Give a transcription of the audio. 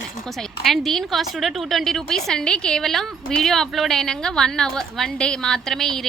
ఇంకో size. And దీని cost కూడా 220 రూపీస్ అండి. కేవలం వీడియో అప్లోడ్ అయినాక 1 అవర్, 1 డే మాత్రమే ఈ.